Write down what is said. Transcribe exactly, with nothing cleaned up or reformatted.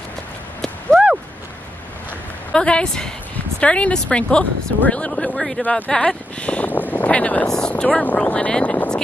Woo! Well guys, starting to sprinkle, so we're a little bit worried about that. Kind of a storm rolling in, and it's